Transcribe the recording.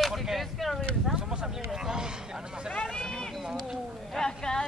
Porque somos amigos todos y tenemos que ser amigos.